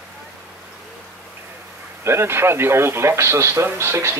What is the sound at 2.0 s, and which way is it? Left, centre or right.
A man's voice, right.